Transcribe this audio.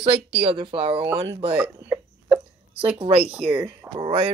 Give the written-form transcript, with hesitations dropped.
It's like the other flower one, but it's like right here. Right.